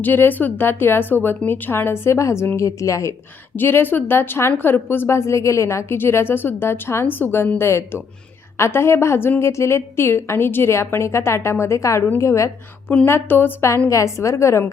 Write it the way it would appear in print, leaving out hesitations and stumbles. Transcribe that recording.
जिरेसुद्धा तिळासोबत मी छान असे भाजून घेतले आहेत. जिरेसुद्धा छान खरपूस भाजले गेले ना की जिऱ्याचासुद्धा छान सुगंध येतो. आता हे भाजून घेतलेले तीळ आणि जिरे आपण एका ताटामध्ये काढून घेऊयात. पुन्हा तोच पॅन गॅसवर गरम.